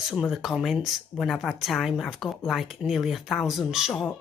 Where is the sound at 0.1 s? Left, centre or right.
Centre.